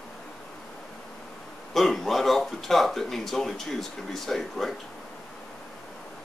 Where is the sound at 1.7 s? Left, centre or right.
Centre.